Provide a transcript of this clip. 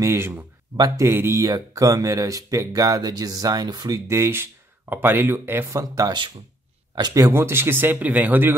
Mesmo. Bateria, câmeras, pegada, design, fluidez. O aparelho é fantástico. As perguntas que sempre vêm. Rodrigo,